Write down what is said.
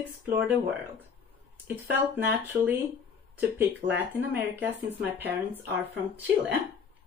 Explore the world. It felt naturally to pick Latin America since my parents are from Chile.